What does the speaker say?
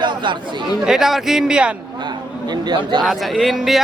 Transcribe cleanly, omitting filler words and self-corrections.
এটা আবার কি ইন্ডিয়ান? ইন্ডিয়ান। আচ্ছা, ইন্ডিয়ান।